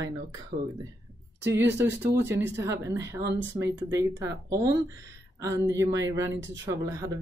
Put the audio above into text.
Rhino code. To use those tools, you need to have enhanced metadata on, and you might run into trouble. I had a